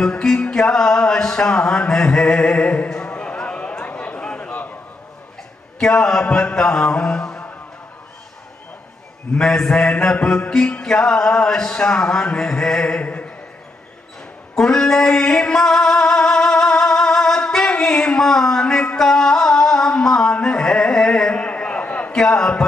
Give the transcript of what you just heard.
की क्या शान है, क्या बताऊं मैं ज़ैनब की क्या शान है। कुल ईमान के ईमान का मान है, क्या।